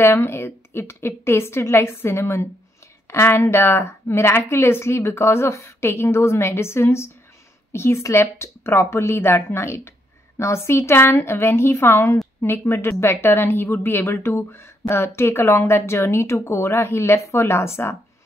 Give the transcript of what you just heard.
Them, it tasted like cinnamon. And miraculously, because of taking those medicines, he slept properly that night. Now, Setan, when he found Nickmid better and he would be able to take along that journey to Kora, he left for Lhasa.